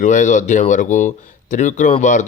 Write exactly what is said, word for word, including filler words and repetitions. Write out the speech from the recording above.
ఇరవై ఐదో అధ్యాయం వరకు, త్రివిక్రమ భారతి.